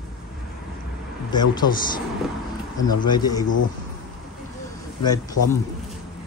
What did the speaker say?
Belters, and they're ready to go. Red plum.